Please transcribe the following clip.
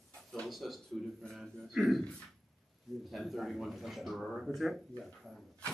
Phil, this has two different addresses. 1031 Tuscarora. What's that?